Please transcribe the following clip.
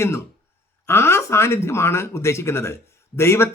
ആ സാന്നിധ്യമാണ് ഉദ്ദേശിക്കുന്നത്. ദൈവ.